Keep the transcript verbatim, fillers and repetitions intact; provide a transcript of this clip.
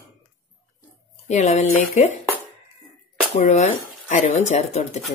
ഈ ഇളവനിലേക്ക് മുഴുവൻ അരവും ചേർത്ത് കൊടുത്തിട്ടുണ്ട്.